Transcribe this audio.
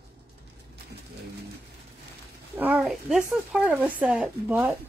Alright, this is part of a set, but